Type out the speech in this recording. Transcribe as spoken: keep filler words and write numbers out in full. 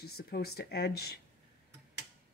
She's supposed to edge.